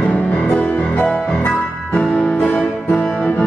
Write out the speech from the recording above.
(no speech)